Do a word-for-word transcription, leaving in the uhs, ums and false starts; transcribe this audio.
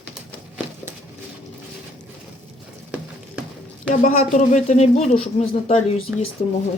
Я багато робити не буду, щоб ми з Наталією з'їсти могли.